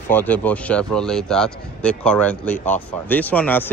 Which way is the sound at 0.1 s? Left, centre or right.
Centre.